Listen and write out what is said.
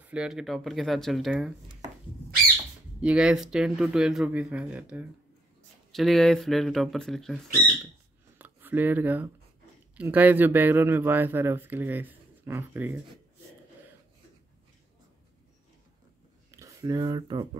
Flare के topper के साथ चलते हैं। ये guys 10 to 12 rupees में आ जाता है। चलिए गाइस फ्लेयर के टॉपर से लिखना शुरू करते हैं। फ्लेयर का गाइस जो बैकग्राउंड में वॉइस आ रहा है उसके लिए गाइस माफ़ करिएगा। Flare topper.